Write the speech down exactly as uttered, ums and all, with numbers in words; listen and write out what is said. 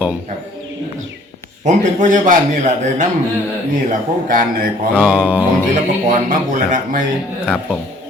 ผม ครับ ผมเป็นผู้ใหญ่บ้านนี่แหละได้นำนี่แหละโครงการในของ อ๋อ ของศิลปากรมาบูรณะไม่ ครับผม